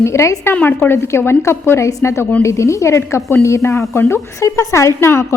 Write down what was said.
ರೈಸ್ನ ಮಾಡ್ಕೊಳ್ಳೋದಕ್ಕೆ 1 ಕಪ್ಪು ರೈಸ್ನ ತೊಗೊಂಡಿದ್ದೀನಿ. 2 ಕಪ್ಪು ನೀರನ್ನ ಹಾಕೊಂಡು ಸ್ವಲ್ಪ ಸಾಲ್ಟ್ನ ಹಾಕೊಂಡು.